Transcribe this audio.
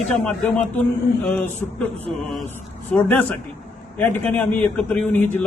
माध्यमातून सोडण्यासाठी या ठिकाणी आम्ही एकत्र येऊन ही जिल्हा.